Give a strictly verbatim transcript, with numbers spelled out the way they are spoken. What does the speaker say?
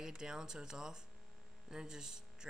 It down so it's off, and then just drag.